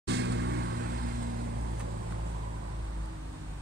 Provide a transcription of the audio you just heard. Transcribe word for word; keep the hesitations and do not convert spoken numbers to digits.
(no speech)